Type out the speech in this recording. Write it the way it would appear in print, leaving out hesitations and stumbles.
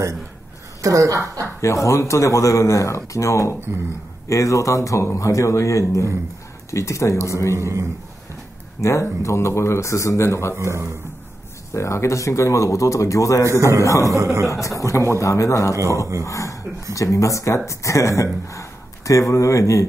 ただ、いや、本当ね、小田君ね、昨日、映像担当のマリオの家にね、行ってきたの、様子見に。ね、どんなことが進んでんのかって。で、開けた瞬間にまず弟が餃子焼いてたんだよ。これもうダメだなと。じゃあ見ますかって言って、テーブルの上に。